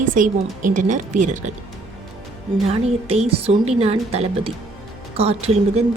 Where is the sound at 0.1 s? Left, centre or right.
Right.